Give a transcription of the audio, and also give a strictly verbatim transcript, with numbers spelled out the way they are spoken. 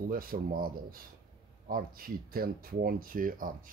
Lesser models, R T ten twenty, R T.